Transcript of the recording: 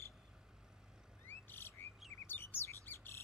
(no speech)